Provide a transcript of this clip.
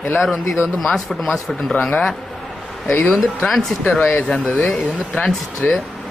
எல்லோரும் வந்து இதை வந்து மாஸ்ஃபெட்டுன்றாங்க. இது வந்து டிரான்சிஸ்டர் வகையை சேர்ந்தது. இது வந்து டிரான்சிஸ்டரு.